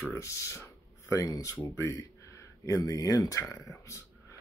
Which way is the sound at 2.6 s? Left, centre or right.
Left.